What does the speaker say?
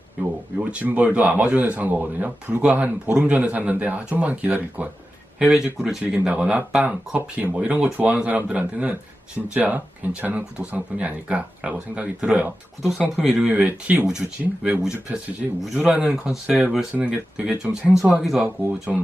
요 짐벌도 아마존에서 산 거거든요. 불과 한 보름 전에 샀는데 아, 좀만 기다릴 걸. 해외 직구를 즐긴다거나 빵, 커피 뭐 이런 거 좋아하는 사람들한테는 진짜 괜찮은 구독 상품이 아닐까라고 생각이 들어요. 구독 상품 이름이 왜 T우주지? 왜 우주패스지? 우주라는 컨셉을 쓰는 게 되게 좀 생소하기도 하고 좀